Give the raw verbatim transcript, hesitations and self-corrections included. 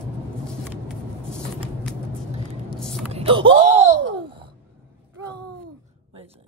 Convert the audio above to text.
Okay. Oh! Bro! What is it?